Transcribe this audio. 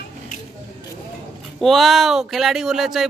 Wow, खेलाडीहरूले चाहिँ।